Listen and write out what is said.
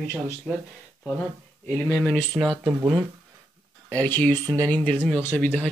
Çalıştılar falan. Elimi hemen üstüne attım bunun. Erkeği üstünden indirdim, yoksa bir daha.